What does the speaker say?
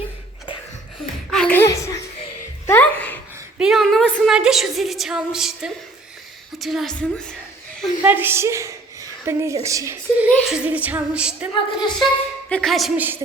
Arkadaşlar, beni anlamasınlar diye şu zili çalmıştım. Hatırlarsanız. Ver ışığı. Ben ışığı. Şu zili çalmıştım. Arkadaşlar. Ve kaçmıştım.